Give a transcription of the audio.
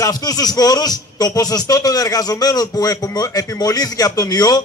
Σε αυτούς τους χώρους το ποσοστό των εργαζομένων που επιμολύθηκε από τον ιό.